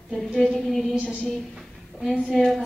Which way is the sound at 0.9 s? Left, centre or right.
Left.